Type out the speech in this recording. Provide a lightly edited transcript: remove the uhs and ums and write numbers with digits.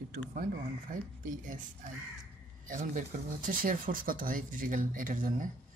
2.15 PSI। এখন বের করবো হচ্ছে শিয়ার ফোর্স কত হয় ক্রিটিক্যাল এটার জন্য।